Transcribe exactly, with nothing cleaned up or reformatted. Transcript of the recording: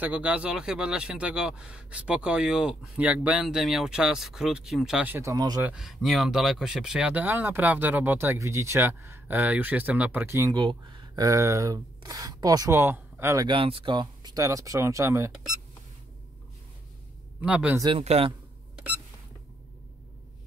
Tego gazu, ale chyba dla świętego spokoju, jak będę miał czas w krótkim czasie, to może nie mam daleko się przejadę, ale naprawdę robota, jak widzicie, już jestem na parkingu, poszło elegancko. Teraz przełączamy na benzynkę.